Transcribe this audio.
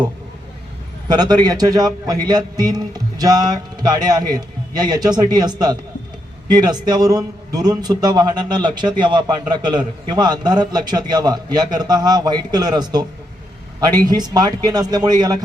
खरं तर याच्या ज्या पहिल्या तीन ज्या गाड्या आहेत या याच्यासाठी असतात की रस्त्यावरून दुरून सुद्धा वाहनांना लक्षात यावा पांढरा कलर किंवा अंधारात लक्षात यावा याकरता हा व्हाईट कलर असतो. आणि ही स्मार्ट केन असल्यामुळे याला.